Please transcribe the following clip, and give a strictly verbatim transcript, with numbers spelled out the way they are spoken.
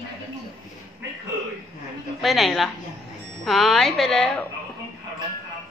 ไปไหนล่ะ หายไปแล้ว